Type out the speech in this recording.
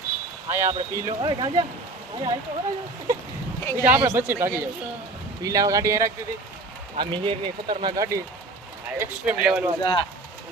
અહીંયા આપણે પી લો. અરે ગાંજા, અહીંયા આવી તો ખરા છે. બીજા આપણે બચીને ભાગી જાવ. પીલા ગાડી અહીં રાખી દીધી. આ મિહિરની ખતરનાક ગાડી, એક્સ્ટ્રીમ લેવલ વાળી.